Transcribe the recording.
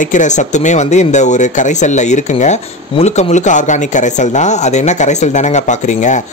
கிடைக்கிற சத்துமே வந்து இந்த ஒரு கரைசலில் இருக்குங்க. முழுக்க முழுக்க ஆர்கானிக் கரைசல் தான். அது என்ன கரைசல் தானேங்க பார்க்குறீங்க?